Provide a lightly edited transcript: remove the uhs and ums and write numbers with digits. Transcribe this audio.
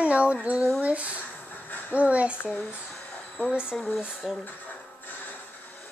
No, Lewis is missing.